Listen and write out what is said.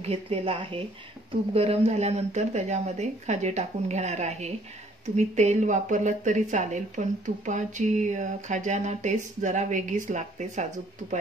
घेतलेला आहे. तूप गरम झाल्यानंतर त्याच्यामध्ये खाजे टाकून घेणार आहे. तुम्ही तेल वापरलं तरी चालेल, पण तुपाची खाज्यांना टेस्ट जरा वेगळीच लागते साजूक तुपाची.